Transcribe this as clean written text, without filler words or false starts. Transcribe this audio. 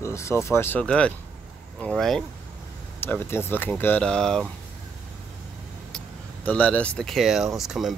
So far so good. All right, everything's looking good. The lettuce, the kale is coming.